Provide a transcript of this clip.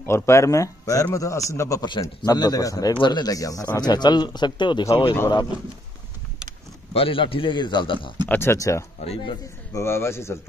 और पैर में? पैर में तो 80-90%। 90%। एक बार चलने लग गया। अच्छा, चल सकते हो? दिखाओ एक बार आप। पहले लाठी लेके चलता था। अच्छा। अरे वैसे चलता।